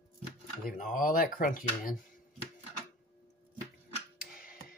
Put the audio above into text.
Leaving all that crunchy in.